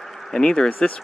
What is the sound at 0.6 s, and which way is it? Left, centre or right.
Speech, left.